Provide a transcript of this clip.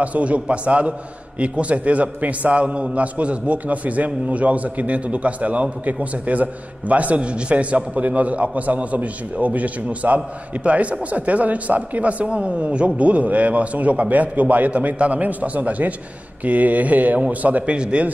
Passou o jogo passado e com certeza pensar nas coisas boas que nós fizemos nos jogos aqui dentro do Castelão, porque com certeza vai ser o diferencial para poder nós alcançar o nosso objetivo no sábado. E para isso, com certeza, a gente sabe que vai ser um jogo duro, vai ser um jogo aberto, porque o Bahia também está na mesma situação da gente, que só depende deles.